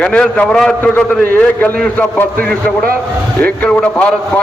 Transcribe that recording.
గణేష్ నవరాత్రులు ఏ గల్లీ చూసినా, బస్సు చూసినా కూడా ఎక్కడ కూడా భారత్.